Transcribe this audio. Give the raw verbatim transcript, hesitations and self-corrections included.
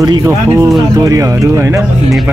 तोरीको फुल, तोरीहरू होइन, नेपाल।